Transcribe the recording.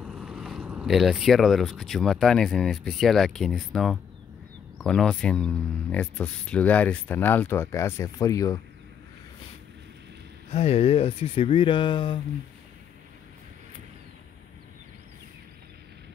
De la Sierra de los Cuchumatanes, en especial a quienes no conocen estos lugares tan altos, acá hace frío. Ay, ay, ay, así se mira.